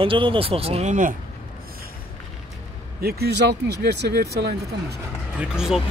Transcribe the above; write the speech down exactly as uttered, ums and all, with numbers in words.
Канчадан атасың, таксыр? Бул эме, эки жүз алтымыш берсе, берип салайын деп атам. Эки жүз.